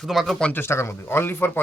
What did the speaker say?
শুধুমাত্র 50 টাকার মধ্যে, অনলি ফর।